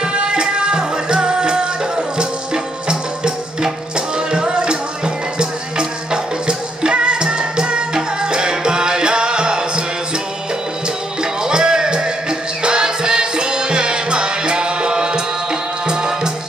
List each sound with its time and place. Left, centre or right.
0.0 s music: right
11.4 s music: centre